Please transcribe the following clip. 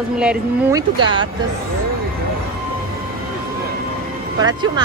As mulheres muito gatas. Para filmar.